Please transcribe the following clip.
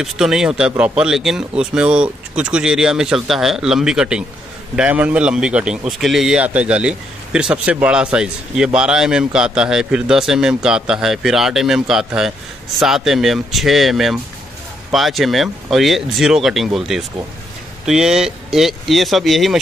तो नहीं होता है प्रॉपर, लेकिन उसमें वो कुछ कुछ एरिया में चलता है। लंबी कटिंग, डायमंड में लंबी कटिंग, उसके लिए ये आता है जाली। फिर सबसे बड़ा साइज़ ये 12 mm का आता है, फिर 10 mm का आता है, फिर 8 mm का आता है, 7 mm, 6 mm, 5 mm और ये ज़ीरो कटिंग बोलते हैं इसको। तो ये सब यही।